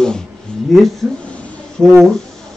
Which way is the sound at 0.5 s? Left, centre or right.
Centre.